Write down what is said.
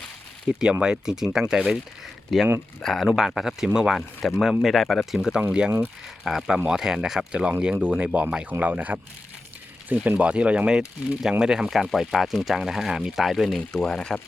ที่เตรียมไว้จริง ๆ ตั้งใจไว้เลี้ยงอนุบาลปลาทับทิมเมื่อวาน แต่เมื่อไม่ได้ปลาทับทิมก็ต้องเลี้ยงปลาหมอแทนนะครับ จะลองเลี้ยงดูในบ่อใหม่ของเรานะครับ ซึ่งเป็นบ่อที่เรายังไม่ได้ทำการปล่อยปลาจริงจังนะฮะมีตายด้วยหนึ่งตัวนะครับ